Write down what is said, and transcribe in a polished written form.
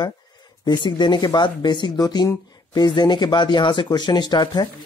Basic देने के बाद, बेसिक 2-3 पेज देने के बाद यहाँ से क्वेश्चन स्टार्ट है।